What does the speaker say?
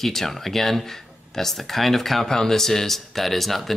Ketone. Again, that's the kind of compound this is. That is not the